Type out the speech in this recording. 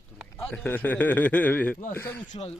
Hadi uçur. Ulan sen uçur hadi.